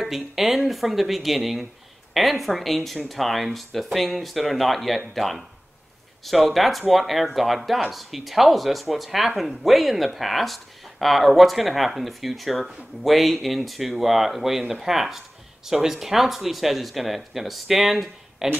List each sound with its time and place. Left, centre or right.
0.0 s speech: centre
6.5 s speech: centre